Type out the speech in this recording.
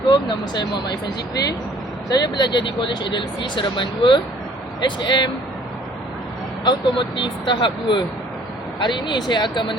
Nama saya Muhammad Irfan Zikri. Saya belajar di Kolej Adelphi Seremban 2, SKM Automotif Tahap 2. Hari ini saya akan